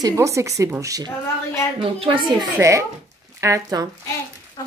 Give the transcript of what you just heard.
C'est bon, c'est que c'est bon, chérie. Donc, toi, c'est fait. Attends.